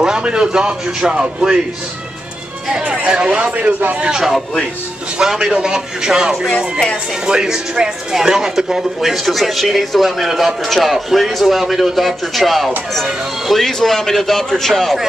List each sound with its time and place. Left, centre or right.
0.0 s a man's voice: centre
2.7 s a man's voice: right
4.1 s a man's voice: centre